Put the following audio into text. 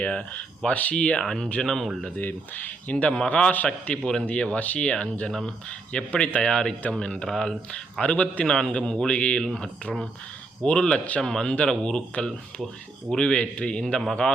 வசிய அஞ்சனம் உள்ளது. இந்த மகா சக்தி பொருந்திய வசிய அஞ்சனம் எப்படி தயாரித்தோம் என்றால், 64 மூலிகைகள் மற்றும் 1,00,000 மந்திர உருக்கள் உருவேற்றி இந்த மகா.